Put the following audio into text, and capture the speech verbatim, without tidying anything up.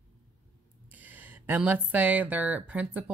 And let's say their principal